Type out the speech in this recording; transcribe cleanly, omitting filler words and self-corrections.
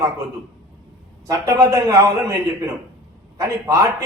మాకొద్దు, చట్టబద్ధంగా కావాలని మేము చెప్పినాం. కానీ పార్టీ.